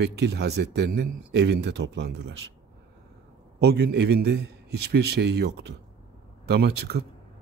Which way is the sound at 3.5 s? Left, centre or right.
Right.